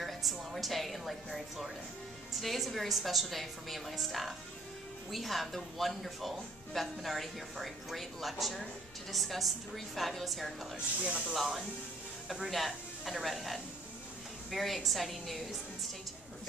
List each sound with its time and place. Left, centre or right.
0.0 s a woman's voice: centre
11.0 s speech: right
11.3 s speech: centre